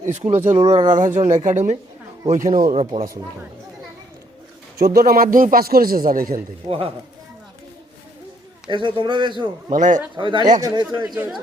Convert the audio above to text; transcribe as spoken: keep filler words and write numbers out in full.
School হচ্ছে লোলা Radhacharan academy, ওইখানে ওরা পড়াশোনা করে। চোদ্দোটা মাধ্যমিক পাস করেছে স্যার এখান থেকে। এসো, তোমরা এসো। মানে এক এসো এসো।